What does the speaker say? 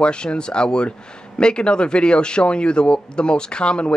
Questions, I would make another video showing you the most common way.